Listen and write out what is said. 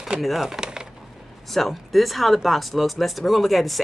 Putting it up. So this is how the box looks. We're gonna look at this.